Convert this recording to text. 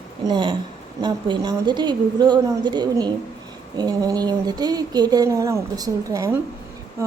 என்ன நான் வந்துட்டு இவ்வளோ நான் வந்துட்டு நீங்கள் வந்துட்டு கேட்டதுனால உங்களுக்கு சொல்கிறேன்.